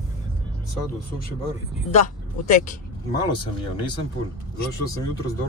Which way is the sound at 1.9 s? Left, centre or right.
Left.